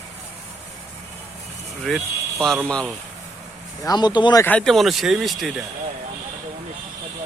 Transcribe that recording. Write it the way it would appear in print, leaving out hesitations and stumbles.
Red পারমাল আম তো মনে হয় খাইতে মনে হয় সেই মিষ্টি এটা।